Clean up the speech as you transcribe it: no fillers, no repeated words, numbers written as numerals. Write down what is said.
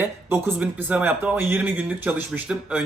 9000'lik bir sıralama yaptım ama 20 günlük çalışmıştım.